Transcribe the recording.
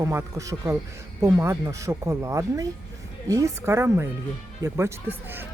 Помадно-шоколадний і з карамелью. Як бачите,